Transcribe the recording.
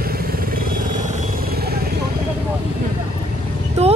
তো।